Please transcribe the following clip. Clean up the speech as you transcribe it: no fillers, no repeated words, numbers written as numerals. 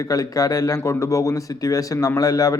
കളിക്കാരെല്ലാം കൊണ്ടുപോകുന്ന സിറ്റുവേഷൻ നമ്മളെല്ലാവരും.